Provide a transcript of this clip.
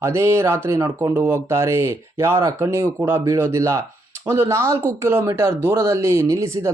ಅದೇ ರಾತ್ರಿ ನಡ್ಕೊಂಡು ಹೋಗ್ತಾರೆ. ಯಾರ ಕಣ್ಣಿಗೂ ಕೂಡ ಬೀಳೋದಿಲ್ಲ. ಒಂದು 4 ಕಿಲೋಮೀಟರ್ ದೂರದಲ್ಲಿ ನಿಲ್ಲಿಸಿದ.